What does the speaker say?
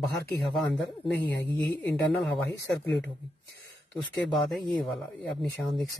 बाहर की हवा अंदर नहीं आएगी, यही इंटरनल हवा ही सर्कुलेट होगी। तो उसके बाद है ये वाला, ये आप निशान देख सकते।